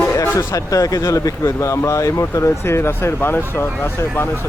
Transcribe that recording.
160 টাকা কেজি হলে বিক্রি করে দেবেন। আমরা এই মুহূর্তে রয়েছে রাজশাহীর বানেশ্বর। রাজশাহীর বানেশ্বর।